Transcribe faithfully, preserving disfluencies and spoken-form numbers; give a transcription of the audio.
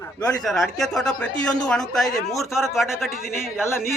ನೋಡಿ ಸರ್, ಅಡಿಕೆ ತೋಟ ಪ್ರತಿಯೊಂದು ಒಣಗ್ತಾ ಇದೆ. ಮೂರ್ ಸಾವಿರ ತೋಟ ಕಟ್ಟಿದ್ದೀನಿ, ಎಲ್ಲ ನೀರು.